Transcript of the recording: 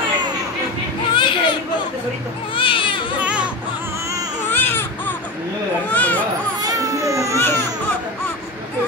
Este es el libro del tesorito. El niño de la risa malvada. El niño de la risa malvada.